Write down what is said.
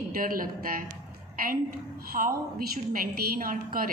डर लगता है। And how we should maintain our courage.